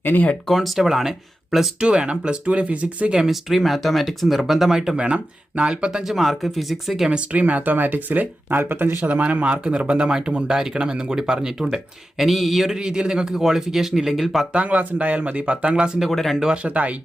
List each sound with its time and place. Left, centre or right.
0.0 s speech: left
0.4 s speech: centre
1.8 s speech: right
3.2 s speech: centre
4.9 s speech: right
5.9 s speech: centre
7.3 s speech: right
9.0 s speech: right; by 12.3 s centre
12.3 s speech: centre
12.7 s speech: centre
14.5 s speech: right
16.0 s speech: centre
16.6 s speech: right